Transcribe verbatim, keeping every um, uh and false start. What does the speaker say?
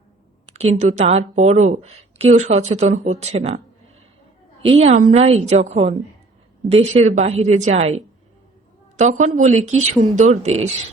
কিন্তু তারপরও কেউ সচেতন হচ্ছে না। এই আমরাই যখন দেশের বাহিরে যাই তখন বলি কি সুন্দর দেশ।